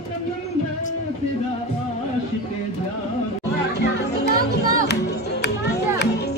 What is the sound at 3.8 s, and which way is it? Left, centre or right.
Music, left.